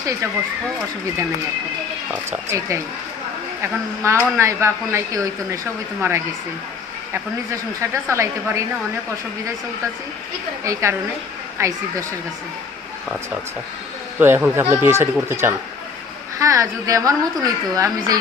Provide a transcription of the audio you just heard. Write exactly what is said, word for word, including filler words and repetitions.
সেইটা বসবো, অসুবিধা নেই এখন। আচ্ছা আচ্ছা। এইটাই। এখন মাও নাই, বাপও নাই, কেউই তো নাই, সবাই তো মারা গেছে। এখন নিজের সংসারটা চালাইতে পারি না, অনেক অসুবিধায় চলতেছি, এই কারণে আইসি দশের কাছে। আচ্ছা আচ্ছা। তো এখন কি আপনি বিয়ে শাদী করতে চান? হ্যাঁ, যদি আমার মতন হইতো, আমি যে।